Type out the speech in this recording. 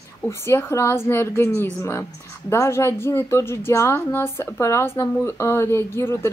У всех разные организмы. Даже один и тот же диагноз по-разному реагирует.